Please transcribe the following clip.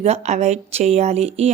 Avoid చేయాలి. ఈ